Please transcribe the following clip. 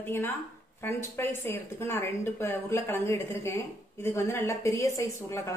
பார்த்தீங்கன்னா French fries செய்கிறதுக்கு நான் 2 உருளைக்கிழங்கு எடுத்திருக்கேன். இதுக்கு வந்து நல்லா பெரிய சைஸ் உருளைக்கிழங்கு.